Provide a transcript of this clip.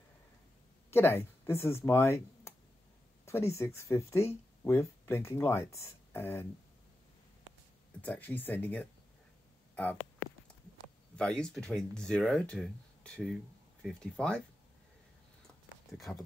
G'day, this is my 2650 with blinking lights, and it's actually sending it values between 0 to 255 to cover.